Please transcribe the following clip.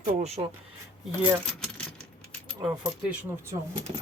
Того, що є фактично в цьому.